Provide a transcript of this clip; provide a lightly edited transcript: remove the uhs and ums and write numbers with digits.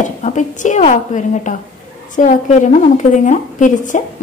അപ്പോൾ ഇച്ചിരി വാക്ക് വരും കേട്ടോ. ഇച്ചിരി വാക്ക് വരുമ്പോൾ നമുക്കിതിങ്ങനെ പിരിച്ച്